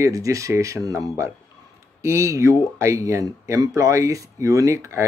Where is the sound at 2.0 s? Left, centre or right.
Right.